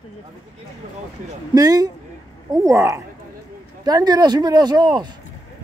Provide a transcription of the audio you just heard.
Nee? Oha. Danke, dass du mir das sagst.